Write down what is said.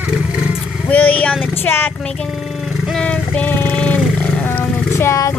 Willie on the track making on the track.